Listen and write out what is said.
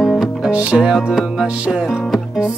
La chair de ma chair.